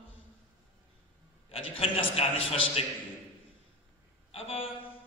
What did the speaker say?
Ja, die können das gar nicht verstecken. Aber